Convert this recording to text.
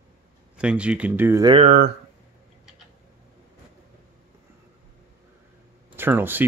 Things you can do there. Internal C.